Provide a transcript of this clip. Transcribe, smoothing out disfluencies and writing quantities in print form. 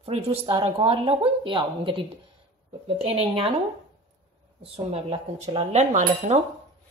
ፍሪጅ ውስጥ አደርገዋለሁኝ። ያው እንግዲህ ጤነኛ ነው፣ እሱን መብላት እንችላለን ማለት ነው።